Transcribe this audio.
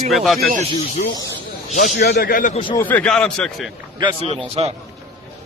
السبيطار تاع تيزي وزو. غاشي هذا كاع لكم شوفوا فيه كاع راهم ساكتين، كاع silence. ها.